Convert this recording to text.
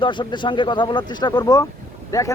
দর্শকদের সঙ্গে কথা বলার চেষ্টা করব। দেখেন।